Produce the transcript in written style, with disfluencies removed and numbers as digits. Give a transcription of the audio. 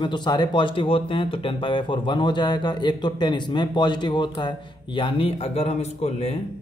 में तो सारे पॉजिटिव होते हैं तो tan pi by 4 1 हो जाएगा, एक तो टेन इसमें पॉजिटिव होता है, यानी अगर हम इसको लें।